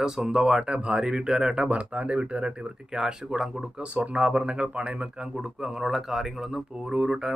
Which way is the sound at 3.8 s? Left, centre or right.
Right.